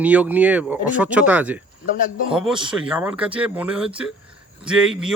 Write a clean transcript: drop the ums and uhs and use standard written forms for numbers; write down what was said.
নিয়োগ নিয়ে অস্বচ্ছতা আছে? অবশ্যই আমার কাছে মনে হয়েছে যে এই নিয়োগ।